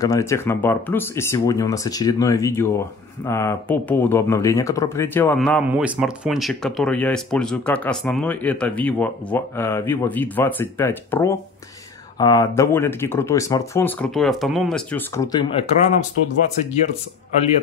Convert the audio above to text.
Канале Технобар Плюс, и сегодня у нас очередное видео по поводу обновления, которое прилетело на мой смартфончик, который я использую как основной. Это Vivo V25 Pro. Довольно-таки крутой смартфон с крутой автономностью, с крутым экраном 120 Гц OLED.